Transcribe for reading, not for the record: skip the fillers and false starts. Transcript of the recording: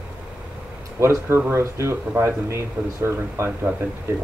What does Kerberoast do? It provides a mean for the server and client to authenticate